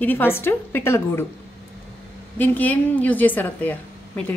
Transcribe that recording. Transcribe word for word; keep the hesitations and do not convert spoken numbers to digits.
ఇది ఫస్ట్ పిట్టల గూడు. దీనికి ఏం యూజ్ చేశారు అత్తయ్య మెటీరియల్?